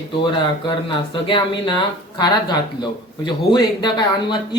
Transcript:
तोरा करना सगळे आम्ही ना खारात घातलो. म्हणजे होऊ एकदा काय अनवात.